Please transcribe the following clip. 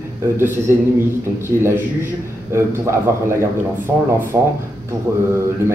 De ses ennemis, donc qui est la juge pour avoir la garde de l'enfant, l'enfant pour le